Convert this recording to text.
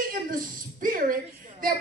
In the spirit that.